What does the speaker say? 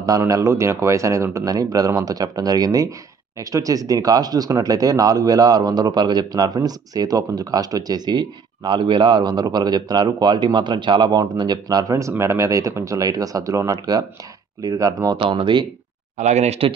14 నెలలు దీని యొక్క వయసు అనేది ఉంటుందని బ్రదర్ మనతో చెప్పడం జరిగింది. నెక్స్ట్ వచ్చేసి దీని కాస్ట్ చూసుకున్నట్లయితే 4600 రూపాయలుగా చెప్తున్నారు ఫ్రెండ్స్. సేతువా పుంజు కాస్ట్ వచ్చేసి 4600 రూపాయలుగా చెప్తున్నారు. క్వాలిటీ మాత్రం చాలా బాగుంటుందని చెప్తున్నారు ఫ్రెండ్స్. మెడ మీద అయితే కొంచెం లైట్గా సజ్జలో ఉన్నట్లుగా క్లియర్గా అర్థమవుతా ఉన్నది. అలాగే నెక్స్ట్.